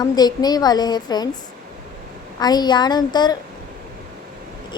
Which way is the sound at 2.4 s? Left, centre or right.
Centre.